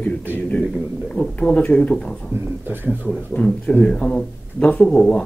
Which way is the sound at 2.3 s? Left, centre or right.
Right.